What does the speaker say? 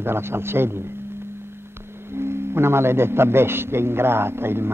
Della salsedine. Una maledetta bestia ingrata il